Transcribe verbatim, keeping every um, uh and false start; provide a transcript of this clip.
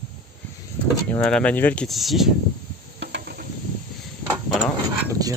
Et on a la manivelle qui est ici. Voilà, donc qui vient